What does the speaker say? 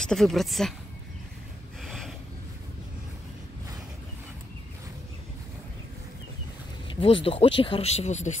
Выбраться. Воздух, очень хороший воздух.